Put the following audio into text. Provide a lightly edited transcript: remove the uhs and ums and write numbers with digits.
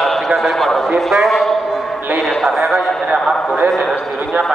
Las chicas del 400, Leire Zarraga y Andrea Martúrez, del Oeste Iruña.